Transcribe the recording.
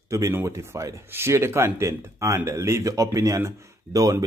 to be notified. Share the content and leave your opinion down below.